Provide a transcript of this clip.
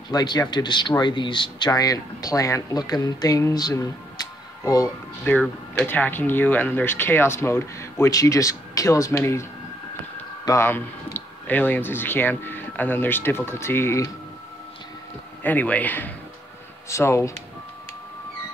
Like, you have to destroy these giant plant-looking things, and, well, they're attacking you. And then there's chaos mode, which you just kill as many aliens as you can. And then there's difficulty. Anyway, so.